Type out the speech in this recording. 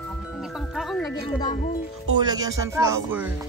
Hindi pang kaon lagi ang dahon. Oh, lagi ang sunflower.